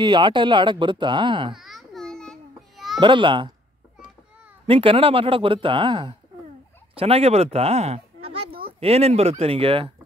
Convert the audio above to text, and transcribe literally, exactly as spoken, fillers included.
ಈ ಆಟ ಎಲ್ಲ ಆಡಕ್ ಬರುತ್ತಾ? ಬರಲ್ಲ. ನಿಂಗೆ ಕನ್ನಡ ಮಾತಾಡಕ್ ಬರುತ್ತಾ? ಚೆನ್ನಾಗೇ ಬರುತ್ತಾ? ಏನೇನು ಬರುತ್ತೆ ನಿಂಗೆ?